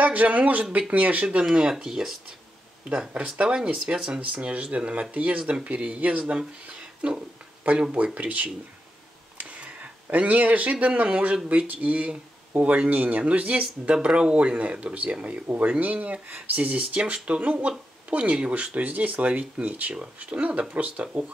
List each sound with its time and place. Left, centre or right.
0.0 s speech: right
1.7 s speech: centre
2.9 s speech: right
3.4 s speech: right
6.3 s speech: right
15.8 s speech: right
17.0 s speech: right